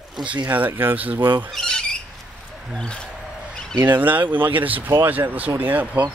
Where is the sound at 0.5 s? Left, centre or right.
Right.